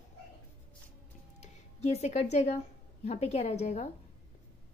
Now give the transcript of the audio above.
ये इससे कट जाएगा, यहाँ पे क्या रह जाएगा?